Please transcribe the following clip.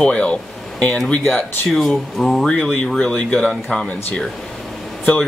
Foil, and we got two really, really good uncommons here.